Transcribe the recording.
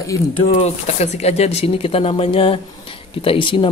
Indo. Kita ketik aja di sini kita namanya, kita isi.